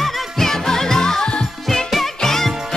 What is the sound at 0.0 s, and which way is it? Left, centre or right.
Music, centre.